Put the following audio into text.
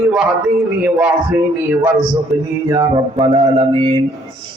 ওয়াহদিনি ওয়াফিনি ওয়ারযুকনি ইয়া রাব্বাল আলামিন।